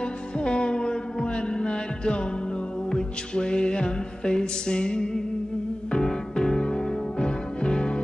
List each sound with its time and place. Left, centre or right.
0.4 s music: left